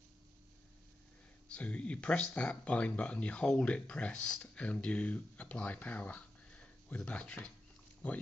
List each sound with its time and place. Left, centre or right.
1.5 s speech: centre